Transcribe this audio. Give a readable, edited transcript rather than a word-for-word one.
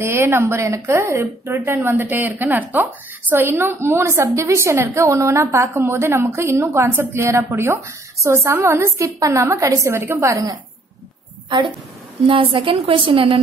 அதே நம்பர் எனக்கு ரிட்டர்ன் வந்துட்டே இருக்குன்னு அர்த்தம். ஸோ இன்னும் 3 சப்டிவிஷன் இருக்கு. ஒன்று ஒன்றா பார்க்கும்போது நமக்கு இன்னும் கான்செப்ட் கிளியரா புரியும். ஸோ சம் வந்து ஸ்கிப் பண்ணாம கடைசி வரைக்கும் பாருங்க. அடுத்து நான் செகண்ட் கொஸ்டின் என்னன்னு.